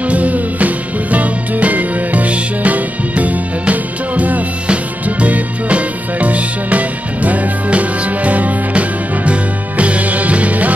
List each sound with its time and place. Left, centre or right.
0.0 s music: right